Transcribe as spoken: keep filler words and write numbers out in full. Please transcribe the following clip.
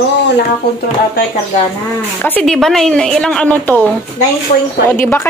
No, nakakontrol atay kargana. Kasi di ba na ilang ano to? nine point five. O di ba?